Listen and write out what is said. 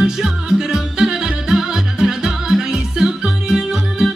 Joacă, ram, da, da, da, da, da, da, da, da, da, i se pare lumea.